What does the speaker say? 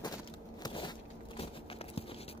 (no speech)